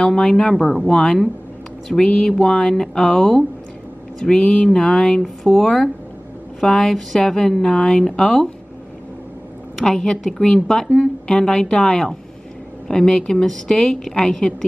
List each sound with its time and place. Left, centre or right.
0.0 s a woman's voice: centre
5.2 s a woman's voice: centre
9.8 s a woman's voice: centre